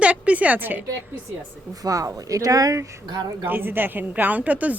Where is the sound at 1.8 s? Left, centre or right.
Right.